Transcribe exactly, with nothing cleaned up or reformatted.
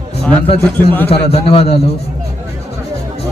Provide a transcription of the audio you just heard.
ఇదంతా చేసినందుకు చాలా ధన్యవాదాలు.